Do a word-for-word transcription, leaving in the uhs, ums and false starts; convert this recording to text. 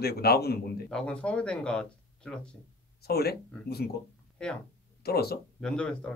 되고 나구는 뭔데? 나군 서울대인가 찔렀지. 서울대? 응. 무슨 과? 해양. 떨어졌어? 면접에서 떨어졌어.